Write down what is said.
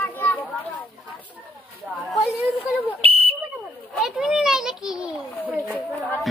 ଏତନି ନାଇଁ ଲେଖି।